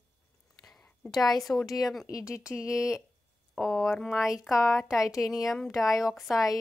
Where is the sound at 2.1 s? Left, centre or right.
Left.